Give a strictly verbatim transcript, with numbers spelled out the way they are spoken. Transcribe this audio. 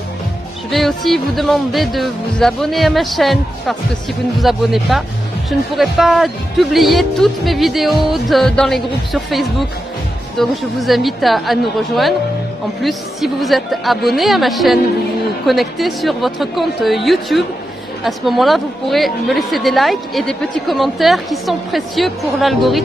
Je vais aussi vous demander de vous abonner à ma chaîne parce que si vous ne vous abonnez pas, je ne pourrai pas publier toutes mes vidéos de, dans les groupes sur Facebook. Donc je vous invite à, à nous rejoindre. En plus, si vous vous êtes abonné à ma chaîne, vous vous connectez sur votre compte YouTube. À ce moment-là, vous pourrez me laisser des likes et des petits commentaires qui sont précieux pour l'algorithme.